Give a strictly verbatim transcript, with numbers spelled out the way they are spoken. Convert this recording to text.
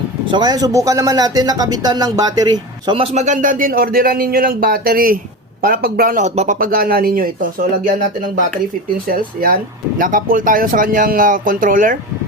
So ngayon subukan naman natin nakabitan ng battery. So mas maganda din orderan ninyo ng battery para pag brown out, mapapagana ninyo ito. So lagyan natin ng battery, fifteen cells. Yan. Nakapull tayo sa kanyang uh, controller.